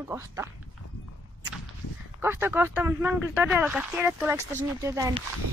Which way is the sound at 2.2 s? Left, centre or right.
Centre.